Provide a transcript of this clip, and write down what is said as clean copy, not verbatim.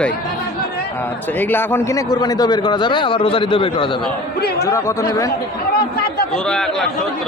আচ্ছা, এগুলা এখন কিনে কুরবানিতেও বের করা যাবে, আবার রোজারিতেও বের করা যাবে। জোড়া কত নেবেন? জোড়া 1,70,000।